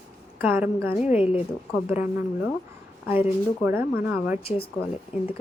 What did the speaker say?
కారం కానీ వేయలేదు కొబ్బరి అన్నంలో. అవి రెండు కూడా మనం అవాయిడ్ చేసుకోవాలి. ఎందుకంటే.